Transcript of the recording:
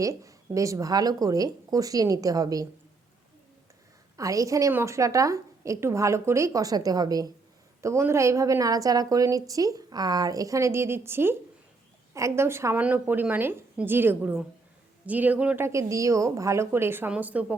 বেশ ভালো করে কষিয়ে নিতে হবে। আর এখানে মশলাটা একটু ভালো করেই কষাতে হবে। তো বন্ধুরা, এইভাবে নাড়াচাড়া করে নিচ্ছি। আর এখানে দিয়ে দিচ্ছি একদম সামান্য পরিমাণে জিরে গুঁড়ো। জিরে গুঁড়োটাকে দিয়েও ভালো করে সমস্ত।